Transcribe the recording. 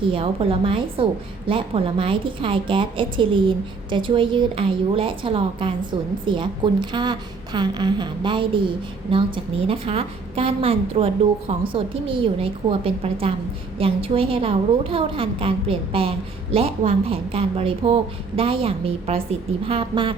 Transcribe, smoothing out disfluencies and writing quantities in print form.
ขียว ผลไม้สุก และผลไม้ที่คายแก๊สเอทิลีน จะช่วยยืดอายุและชะลอการสูญเสียคุณค่าทางอาหารได้ดี นอกจากนี้นะคะ การหมั่นตรวจดูของสดที่มีอยู่ในครัวเป็นประจำ ยังช่วยให้เรารู้เท่าทันการเปลี่ยนแปลง และวางแผนการบริโภคได้อย่างมีประสิทธิภาพมาก